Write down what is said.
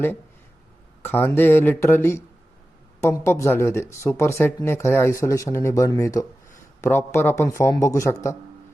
खांदे लिटरली पंपअप झाले होते. सुपर सेटने खरे आयसोलेशन आणि बर्न मिळतो. प्रॉपर आपण फॉर्म बघू शकता.